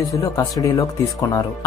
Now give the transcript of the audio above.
పోలీసులు కస్టడీలోకి తీసుకున్నారు.